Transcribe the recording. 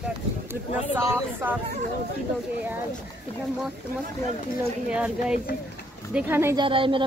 कितना साफ साफ लड़की लोग है यार, कितना मस्त मस्त लड़की लोग है यार। गाइस देखा नहीं जा रहा है मेरा।